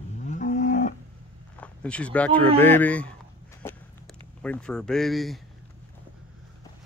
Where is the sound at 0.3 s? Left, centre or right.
Left.